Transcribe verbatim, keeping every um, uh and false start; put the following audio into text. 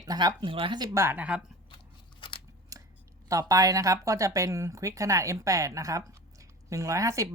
นะครับ หนึ่งร้อยห้าสิบ บาทนะครับ ต่อไปนะครับก็จะเป็นควิกขนาด เอ็ม แปด นะครับ หนึ่งร้อยห้าสิบ